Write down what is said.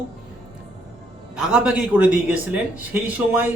ভাগাভাগি করে দিয়ে গেছিলেন, সেই সময়।